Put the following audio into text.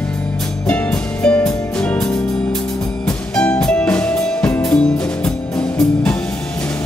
(no speech)